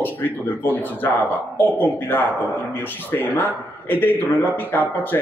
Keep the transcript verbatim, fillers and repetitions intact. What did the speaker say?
Ho scritto del codice Java, ho compilato il mio sistema e dentro nell'A P K c'è.